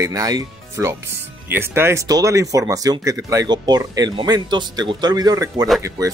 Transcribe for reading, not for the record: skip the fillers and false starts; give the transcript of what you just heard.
Night Flops. Y esta es toda la información que te traigo por el momento. Si te gustó el video, recuerda que puedes